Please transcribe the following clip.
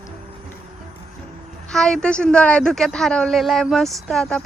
हा इथं शिंदोळा आहे, धुक्यात हरवलेला आहे मस्त. आता.